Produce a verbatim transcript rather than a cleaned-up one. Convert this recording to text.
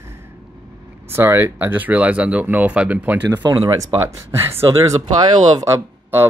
Sorry, I just realized I don't know if I've been pointing the phone in the right spot. So there's a pile of, of, of